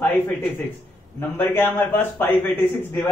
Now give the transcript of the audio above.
586। Number क्या है हमारे पास 586।